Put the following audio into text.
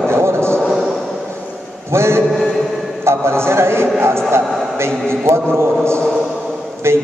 De horas. Puede aparecer ahí hasta 24 horas.